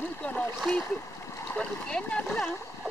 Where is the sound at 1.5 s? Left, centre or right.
Centre.